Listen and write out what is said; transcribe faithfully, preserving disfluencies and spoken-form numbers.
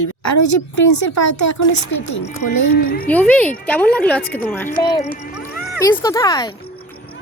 আর ওই যে প্রিন্সের পায়ে তো এখন স্কেটিং খোলেই নি। ইউভি, কেমন লাগলো আজকে তোমার? প্রিন্স কোথায়?